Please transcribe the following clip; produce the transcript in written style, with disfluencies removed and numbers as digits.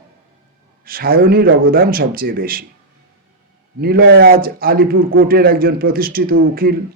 সায়নীর অবদান সবচেয়ে বেশি। নিলয় আজ আলিপুর কোর্টের একজন প্রতিষ্ঠিত উকিল।